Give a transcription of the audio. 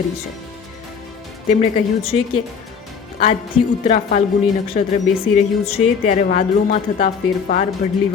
છે. તેમણે કહ્યું છે કે આજથી ઉત્તરા ફાલ્ગુની નક્ષત્ર બેસી રહ્યું છે, ત્યારે વાદળોમાં થતા ફેરફાર, ભડલી.